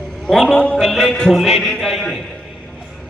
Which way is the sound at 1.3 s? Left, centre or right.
Centre.